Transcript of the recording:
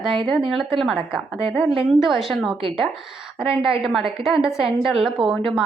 അതായത് നീളത്തിൽ മടക്കാം. അതായത് ലെങ്ത് വശം നോക്കിയിട്ട് രണ്ടായിട്ട് മടക്കിയിട്ട് അതിന്റെ സെൻറ്ററിൽ പോയിന്റ്.